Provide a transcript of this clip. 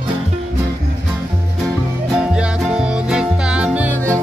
Ya con esta me